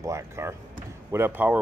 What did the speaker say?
Black car. Would have power.